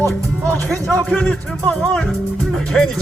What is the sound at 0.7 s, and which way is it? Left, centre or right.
Speech, right.